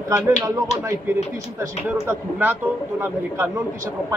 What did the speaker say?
Κανένα λόγο να υπηρετήσουν τα συμφέροντα του ΝΑΤΟ, των Αμερικανών, της Ευρωπαϊκής.